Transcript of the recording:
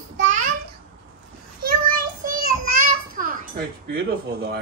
Stand? Here I see it last time. It's beautiful though.